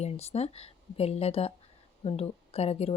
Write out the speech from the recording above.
ಇಂಗ್ರೀಡಿಯೆಂಟ್ಸ್ನ ಬೆಲ್ಲದ ಒಂದು ಕರಗಿರುವ.